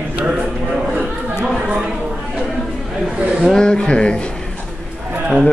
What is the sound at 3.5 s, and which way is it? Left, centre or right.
Speech, centre.